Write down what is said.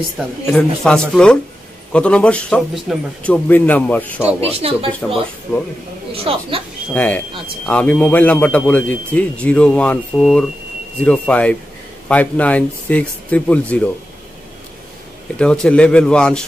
এটা first floor, কত নম্বর shop? 24 নম্বর। 24 নম্বর shop, 24 নম্বর floor. Shop না? হ্যাঁ। আমি মোবাইল নাম্বারটা বলে দিচ্ছি, 01405596000। এটা হচ্ছে লেভেল 1।